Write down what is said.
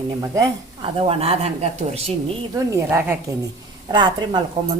ನಿಮಗೆ ಅದು ಒಣಾದ ಹಂಗೆ ತೋರ್ಸೀನಿ. ಇದು ನೀರಾಗ ಹಾಕೀನಿ. ರಾತ್ರಿ ಮಲ್ಕೊಂಬಂದು.